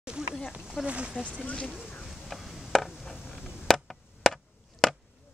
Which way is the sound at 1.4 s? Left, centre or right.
Left.